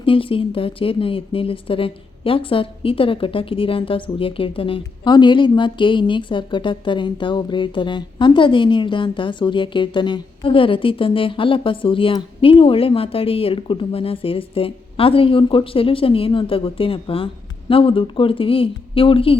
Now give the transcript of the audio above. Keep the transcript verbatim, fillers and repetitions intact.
ನಿಲ್ಸಿ ಅಂತ ಚೇರ್ನ ಎತ್ ನಿಲ್ಲಿಸ್ತಾರೆ. ಯಾಕೆ ಸರ್ ಈ ಥರ ಕಟ್ಟಾಕಿದ್ದೀರಾ ಅಂತ ಸೂರ್ಯ ಕೇಳ್ತಾನೆ. ಅವ್ನು ಹೇಳಿದ ಮಾತಿಗೆ ಇನ್ನೇಕ್ ಸರ್ ಕಟ್ಟಾಕ್ತಾರೆ ಅಂತ ಒಬ್ರು ಹೇಳ್ತಾರೆ. ಅಂಥದ್ದೇನು ಹೇಳ್ದ ಅಂತ ಸೂರ್ಯ ಕೇಳ್ತಾನೆ. ಆಗ ರತಿ ತಂದೆ, ಅಲ್ಲಪ್ಪ ಸೂರ್ಯ, ನೀನು ಒಳ್ಳೆ ಮಾತಾಡಿ ಎರಡು ಕುಟುಂಬನ ಸೇರಿಸ್ದೆ, ಆದರೆ ಇವನು ಕೊಟ್ಟ ಸೊಲ್ಯೂಷನ್ ಏನು ಅಂತ ಗೊತ್ತೇನಪ್ಪ? ನಾವು ದುಡ್ಡು ಕೊಡ್ತೀವಿ, ಈ ಹುಡುಗಿ.